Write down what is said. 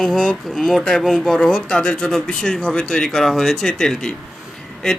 হোক, মোটা এবং বড় হোক, তাদের জন্য বিশেষভাবে তৈরি করা হয়েছে এই তেলটি। এই